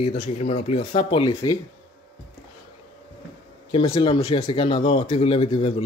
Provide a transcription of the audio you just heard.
Το συγκεκριμένο πλοίο θα πωληθεί και με στείλαν ουσιαστικά να δω τι δουλεύει, τι δεν δουλεύει.